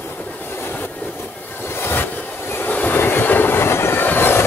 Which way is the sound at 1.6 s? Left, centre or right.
Left.